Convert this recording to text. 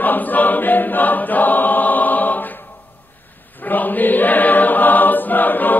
Comes from in the dark. From the alehouse.